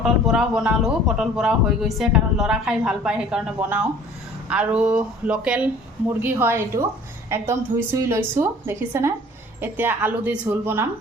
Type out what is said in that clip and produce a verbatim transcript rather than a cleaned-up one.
পটল বৰাও বনালোঁ, পটল বৰাও হৈ গৈছে, কাৰণ ল'ৰা খাই ভাল পায়, সেইকাৰণে বনাওঁ। আৰু লোকেল মুৰ্গী হয় এইটো, একদম ধুই চুই লৈছোঁ, দেখিছেনে? এতিয়া আলু দি ঝোল বনাম।